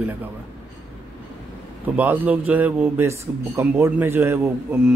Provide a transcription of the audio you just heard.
लगा हुआ है। तो बाज़ लोग जो है वो बेस कम्बोर्ड में जो है वो।